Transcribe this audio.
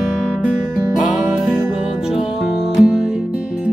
I will join.